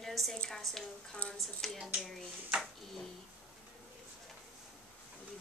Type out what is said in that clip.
Se casó con Sofía Verri y.